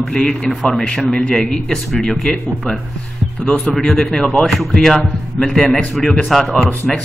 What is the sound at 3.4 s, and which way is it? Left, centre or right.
Speech, left.